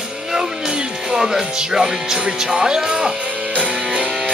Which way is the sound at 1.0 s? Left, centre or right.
Centre.